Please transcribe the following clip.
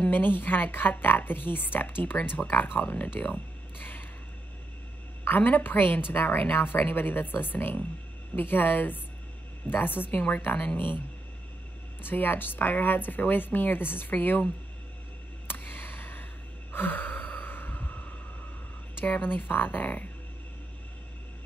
Minute he kind of cut that, that he stepped deeper into what God called him to do. I'm going to pray into that right now for anybody that's listening, because that's what's being worked on in me. So yeah, just bow your heads if you're with me or this is for you. Dear Heavenly Father,